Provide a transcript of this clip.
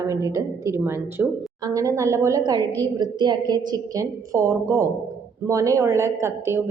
വേണ്ടിയിട്ട് തീരുമാനിച്ചു. അങ്ങനെ നല്ലപോലെ കഴുകി വൃത്തിയാക്കിയ ചിക്കൻ ഫോർക്കോ മൊനയുള്ള കത്തിയോ.